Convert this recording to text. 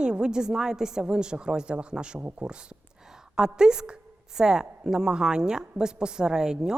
Ви дізнаєтеся в інших розділах нашого курсу. А тиск – це намагання безпосередньо.